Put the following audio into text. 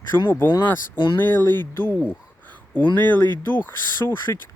Чому? Бо у нас унилий дух. Унилий дух сушить.